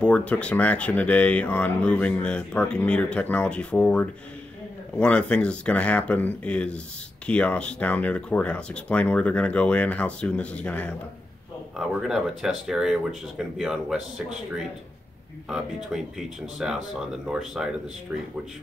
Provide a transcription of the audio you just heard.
Board took some action today on moving the parking meter technology forward. One of the things that's going to happen is kiosks down near the courthouse. Explain where they're going to go in, how soon this is going to happen. We're going to have a test area which is going to be on West 6th Street between Peach and Sass on the north side of the street, which